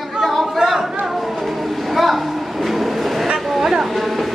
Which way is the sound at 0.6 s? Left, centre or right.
Centre.